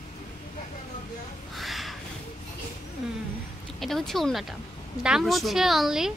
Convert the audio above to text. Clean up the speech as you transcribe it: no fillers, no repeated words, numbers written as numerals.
এটা হচ্ছে ওড়নাটা, দাম হচ্ছে অনলি।